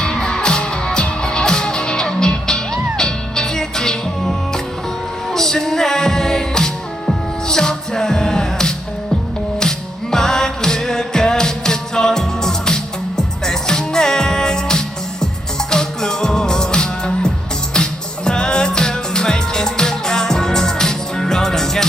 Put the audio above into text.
ที่จริง ฉันเอง ชอบเธอ มากเหลือเกินจะทน แต่ฉันเอง ก็กลัว เธอจะไม่คิดเหมือนกัน ที่เราต่างกัน